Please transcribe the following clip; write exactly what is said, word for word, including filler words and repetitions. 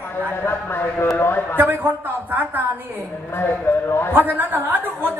นะครับไม่เกินร้อย จะเป็นคนตอบสารตานี่เอง ไม่เกินร้อย เพราะฉะนั้นทหารทุกคน